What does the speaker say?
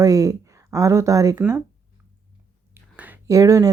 26వ తారీఖున 7వ నెల.